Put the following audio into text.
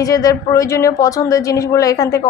নিজেদের প্রয়োজনীয় পছন্দের জিনিসগুলো এখান থেকে।